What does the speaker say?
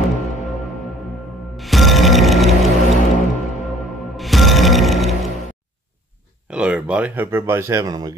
Hello everybody, hope everybody's having a